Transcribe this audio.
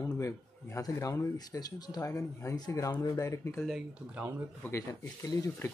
Wave, यहाँ से ground wave space wave से तो आएगा नहीं, यहीं से ground wave direct निकल जाएगी। तो ground wave propagation, इसके लिए जो।